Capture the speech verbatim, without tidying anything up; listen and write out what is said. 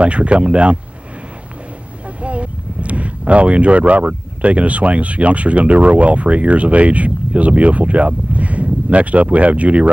Thanks for coming down. Okay. Well, we enjoyed Robert taking his swings. Youngster's gonna do real well for eight years of age. He does a beautiful job. Next up, we have Judy.